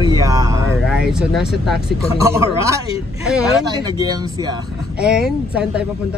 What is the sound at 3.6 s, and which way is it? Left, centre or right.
Speech, centre.